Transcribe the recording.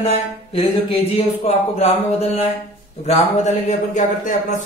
है, पहले जो केजी है उसको आपको ग्राम में बदलना है। तो ग्राम में बदलने के लिए अपन क्या करते हैं, अपना।